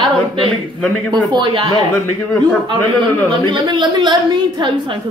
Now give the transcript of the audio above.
Let me give you before y'all. No, let me give you a purpose. No. Let me tell you something.